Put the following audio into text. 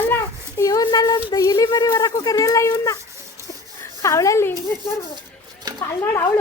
ಅಲ್ಲ, ಇವನ್ನಲ್ಲೊಂದು ಇಲಿ ಮರಿ ಹೊರಕ್ಕೂ ಕರೆಯಲ್ಲ ಇವನ್ನ. ಅವಳೆಲ್ಲಿ ಇಂಗ್ಲೀಷ್ನವ್ರು ಅಲ್ಲಿ ನೋಡು ಅವಳು.